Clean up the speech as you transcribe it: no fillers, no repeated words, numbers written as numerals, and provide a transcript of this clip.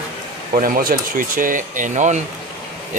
Ponemos el switch en on.